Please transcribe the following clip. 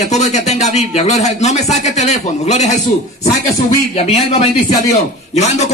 Todo el que tenga Biblia, gloria a Jesús. No me saque el teléfono, gloria a Jesús. Saque su Biblia, mi alma bendice a Dios. Yo ando con